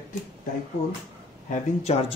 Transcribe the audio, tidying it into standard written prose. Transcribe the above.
Electric dipole having charge.